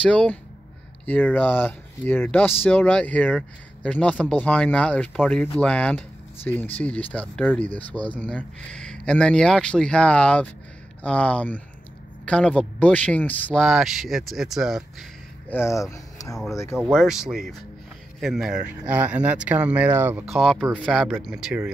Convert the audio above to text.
Sill, your dust seal right here. There's nothing behind that. There's part of your gland. So you can see just how dirty this was in there. And then you actually have kind of a bushing slash, it's a what do they call, wear sleeve in there, and that's kind of made out of a copper fabric material.